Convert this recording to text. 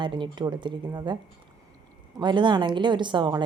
അരിഞ്ഞിട്ട് കൊടുത്തിരിക്കുന്നത്. വലുതാണെങ്കിൽ ഒരു സവാള.